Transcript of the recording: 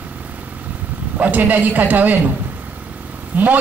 Watendaji kata wenu.